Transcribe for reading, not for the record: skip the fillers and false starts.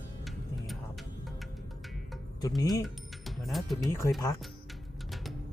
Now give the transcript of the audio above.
นี่ครับ จุดนี้เดี๋ยวนะ จุดนี้เคยพัก